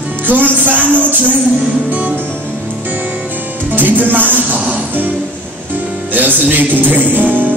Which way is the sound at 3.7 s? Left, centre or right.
Right.